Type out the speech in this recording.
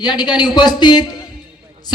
या ठिकाणी उपस्थित.